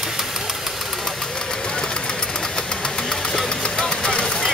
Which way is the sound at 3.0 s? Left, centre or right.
Centre.